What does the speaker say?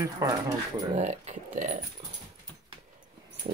Part, huh, Claire? Look at that. So